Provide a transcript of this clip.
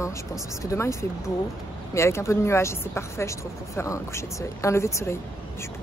Je pense, parce que demain il fait beau, mais avec un peu de nuages et c'est parfait, je trouve, pour faire un coucher de soleil, un lever de soleil.